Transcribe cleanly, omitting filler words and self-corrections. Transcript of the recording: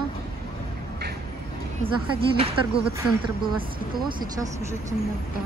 Заходили в торговый центр, было светло, сейчас уже темнота.